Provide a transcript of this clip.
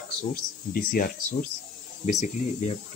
Source, DC arc source. Basically we have to